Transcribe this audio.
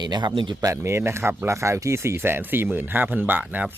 นะครับ 1.8 เมตรนะครับ ราคาอยู่ที่ 445,000 บาทนะครับ